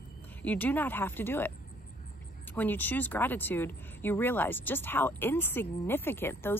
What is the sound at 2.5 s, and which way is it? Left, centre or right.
Speech, centre.